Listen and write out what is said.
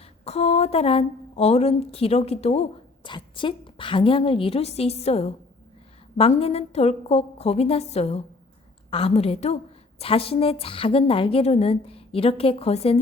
커다란 어른 기러기도 자칫 방향을 잃을 수 있어요. 막내는 덜컥 겁이 났어요. 아무래도 자신의 작은 날개로는 이렇게 거센